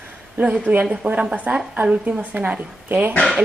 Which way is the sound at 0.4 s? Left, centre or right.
Right.